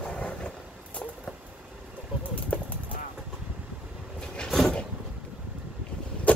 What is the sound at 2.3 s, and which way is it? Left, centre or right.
Horse, left.